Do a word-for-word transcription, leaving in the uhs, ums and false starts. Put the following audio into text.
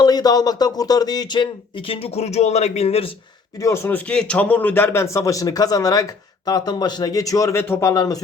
Dağılmaktan kurtardığı için ikinci kurucu olarak bilinir. Biliyorsunuz ki Çamurlu Derbent Savaşı'nı kazanarak tahtın başına geçiyor ve toparlanma.